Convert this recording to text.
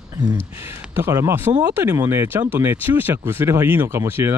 うん。だからまあそのあたりもね、ちゃんとね、注釈すればいいのかもしれな